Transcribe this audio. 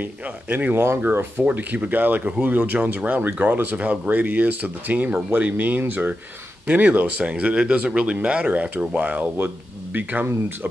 any longer afford to keep a guy like a Julio Jones around, regardless of how great he is to the team or what he means or any of those things. It doesn't really matter after a while. What becomes a